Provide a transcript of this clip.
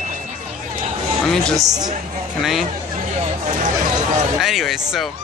Let me just, can I? Anyways, so.